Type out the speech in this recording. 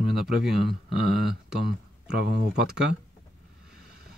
Naprawiłem tą prawą łopatkę.